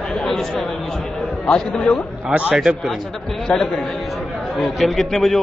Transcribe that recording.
कल उसका इवैल्यूएशन। आज कितने बजे होगा? आज सेटअप करेंगे। सेटअप करेंगे। कल कितने बजे?